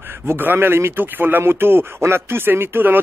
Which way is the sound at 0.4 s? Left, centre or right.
Right.